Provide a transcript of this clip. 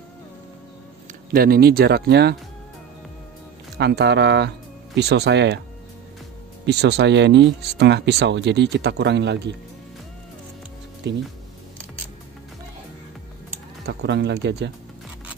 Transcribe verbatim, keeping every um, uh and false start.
Dan ini jaraknya antara pisau saya ya. Pisau saya ini setengah pisau, jadi kita kurangin lagi. Seperti ini. Kita kurangin lagi aja.